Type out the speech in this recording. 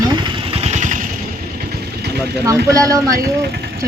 అలా వంపులలో మరియు.